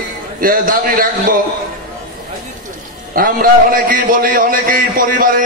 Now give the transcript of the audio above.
দাবি রাখবো। আমরা অনেকেই বলি, অনেকেই পরিবারে।